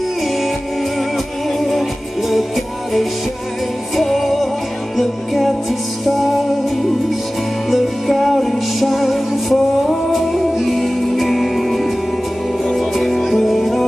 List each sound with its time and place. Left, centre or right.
1.1 s music: centre